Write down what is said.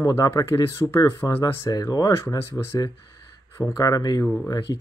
Incomodar para aqueles super fãs da série. Lógico, né? Se você for um cara meio que